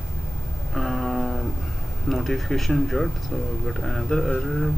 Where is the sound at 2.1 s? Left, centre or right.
Centre.